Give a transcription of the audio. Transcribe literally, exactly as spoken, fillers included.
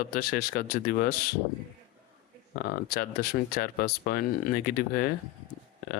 সপ্তাহের শেষ কার্য দিবস চার দশমিক চার পাঁচ পয়েন্ট নেগেটিভ হয়ে।